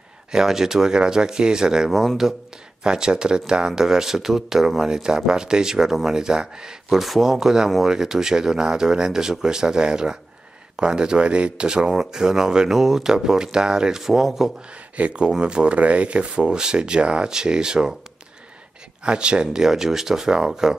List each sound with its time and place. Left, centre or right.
0.3 s speech: centre
7.0 s speech: centre
15.0 s speech: right
19.0 s speech: right